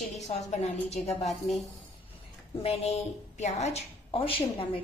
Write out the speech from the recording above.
Chilli sauce बना लीजिएगा बाद में। मैंने प्याज और शिमला मिर्च।